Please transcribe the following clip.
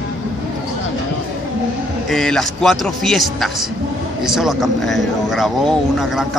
Las Cuatro Fiestas, eso lo grabó una gran